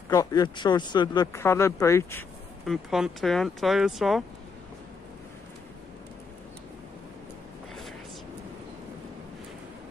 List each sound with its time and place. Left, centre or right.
0.1 s speech: centre
2.6 s speech: centre